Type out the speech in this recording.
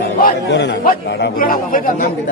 ধরে না।